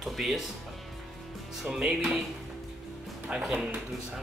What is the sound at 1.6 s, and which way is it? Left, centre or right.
Speech, centre.